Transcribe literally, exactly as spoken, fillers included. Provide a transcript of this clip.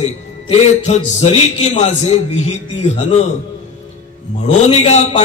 तेथ जरी की माझे विहिती हन, म्हणून गा.